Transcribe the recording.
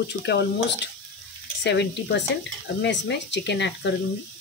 हो चुका है ऑलमोस्ट 70%। अब मैं इसमें चिकन ऐड कर दूँगी।